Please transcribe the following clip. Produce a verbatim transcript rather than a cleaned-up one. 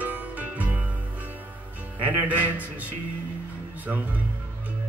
And her dancing shoes on.